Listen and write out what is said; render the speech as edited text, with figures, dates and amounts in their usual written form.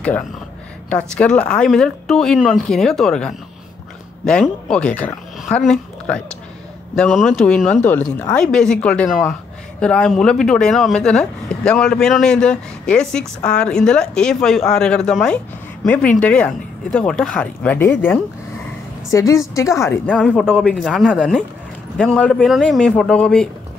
කරන්න ඕන. ටච් කරලා ආයි මෙතන 2 in 1 කියන එක තෝරගන්න. දැන් ඕකේ කරන්න. හරිනේ? රයිට්. දැන් ඔන්න 2 in 1 තෝරලා තියෙනවා. ආයි බේසික් වලට එනවා. ඒතර ආයි මුල පිටුවට එනවා මෙතන. දැන් ඔයාලට පේනව නේද? A6R ඉඳලා A5R එකට තමයි මේ print එක යන්නේ. එතකොට හරි. වැඩේ දැන් සෙටින්ග්ස් ටික හරි. දැන් අපි ෆොටෝකොපි එක ගහන්න හදන්නේ. දැන් ඔයාලට පේනවනේ මේ ෆොටෝකොපි.